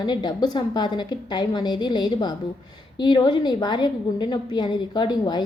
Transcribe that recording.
డబ్బు సంపాదనకి టైం అనేది లేదు బాబు. ఈరోజు నీ భార్యకు గుండె నొప్పి అని రికార్డింగ్ వాయిస్.